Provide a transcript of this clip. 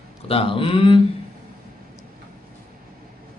그 다음.